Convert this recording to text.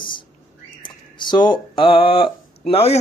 So now you